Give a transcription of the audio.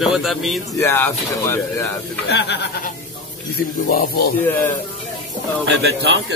Know what that means? Yeah, I've seen that one. Yeah, I've seen that. You seen Blue Waffle? Yeah. I bet Tonka.